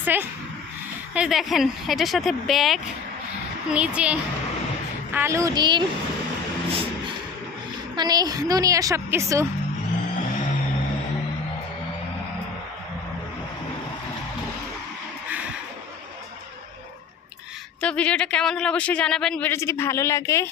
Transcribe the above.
এই দেখেন, এটার সাথে ব্যাগ, নিচে আলু, ডিম, মানে দুনিয়ার সব কিছু। তো ভিডিওটা কেমন হলো অবশ্যই জানাবেন। ভিডিও যদি ভালো লাগে।